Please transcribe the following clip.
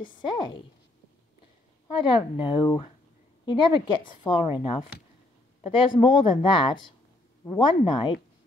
To say? I don't know. He never gets far enough. But there's more than that. One night.